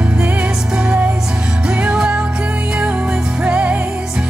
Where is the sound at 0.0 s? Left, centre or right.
Centre.